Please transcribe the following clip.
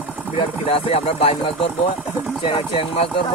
বিরাট খিদা আছে, আমরা বাইম মাছ ধরবো, চেং মাছ ধরবো।